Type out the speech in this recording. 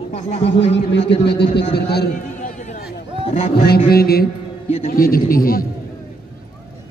पहला हाफ में कितना देर तक बरकरार रख पाएंगे, ये देखनी है।